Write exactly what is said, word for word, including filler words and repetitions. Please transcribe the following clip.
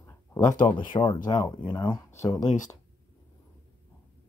Left all the shards out, you know, so at least.